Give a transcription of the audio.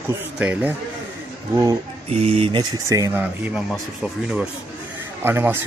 TL. Bu Netflix'te yayınlanan He-Man Masters of Universe animasyon.